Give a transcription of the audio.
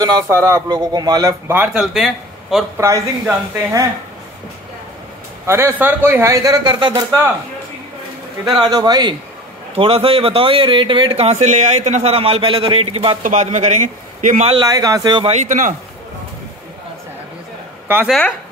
इतना सारा आप लोगों को माल है। बाहर चलते हैं और प्राइसिंग जानते हैं। अरे सर कोई है इधर करता धरता, इधर आ जाओ भाई। थोड़ा सा ये बताओ ये रेट वेट कहाँ से ले आए इतना सारा माल? पहले तो रेट की बात तो बाद में करेंगे, ये माल लाए कहाँ से हो भाई इतना? कहाँ से है?